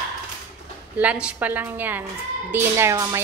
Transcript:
Lunch pa lang yan. Dinner mamaya.